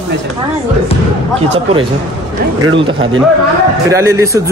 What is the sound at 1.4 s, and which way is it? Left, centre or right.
A man's voice, centre.